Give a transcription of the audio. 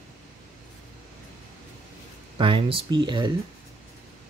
Times PL.